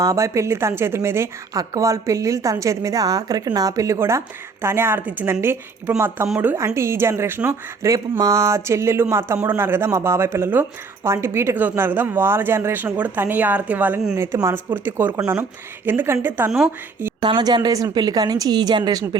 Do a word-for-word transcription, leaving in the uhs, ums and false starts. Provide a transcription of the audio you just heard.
బాబాయ్ పెళ్ళి తన చేతుల మీదే, అక్క వాళ్ళ పెళ్ళిళ్ళు తన చేతి మీదే, ఆఖరికి నా పెళ్ళి కూడా తనే ఆరతిచ్చిందండి. ఇప్పుడు మా తమ్ముడు అంటే ఈ జనరేషను, రేపు మా చెల్లెలు మా తమ్ముడు ఉన్నారు కదా, మా బాబాయ్ పిల్లలు అంటే బీటెక్ చదువుతున్నారు కదా, వాళ్ళ జనరేషన్ కూడా తనే ఆరతి ఇవ్వాలని నేనైతే మనస్ఫూర్తి కోరుకున్నాను. ఎందుకంటే తను తన జనరేషన్ పెళ్ళి కాడి నుంచి ఈ జనరేషన్ పెళ్ళి.